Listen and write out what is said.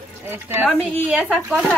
Mami, y esas cosas.